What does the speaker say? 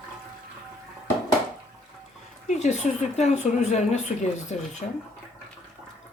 İyice süzdükten sonra üzerine su gezdireceğim.